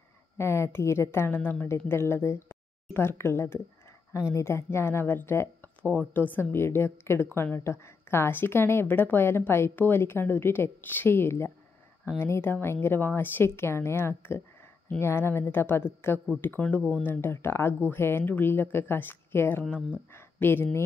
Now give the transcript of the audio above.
തീരത്താണ് നമ്മുടെ എന്തുള്ളത്, പാർക്കുള്ളത്. അങ്ങനെ ഇതാ ഞാൻ അവരുടെ ഫോട്ടോസും വീഡിയോ ഒക്കെ എടുക്കുകയാണ് കേട്ടോ. കാശിക്കാണെങ്കിൽ എവിടെ പോയാലും പൈപ്പ് വലിക്കാണ്ട് ഒരു രക്ഷയുമില്ല. അങ്ങനെ ഇതാ ഭയങ്കര വാശിയൊക്കെയാണ് ആൾക്ക്. ഞാൻ അവനിതാ പതുക്കെ കൂട്ടിക്കൊണ്ട് പോകുന്നുണ്ട് കേട്ടോ. ആ ഗുഹേന്റെ ഉള്ളിലൊക്കെ കാശിക്ക് കയറണമെന്ന് വരുന്നേ.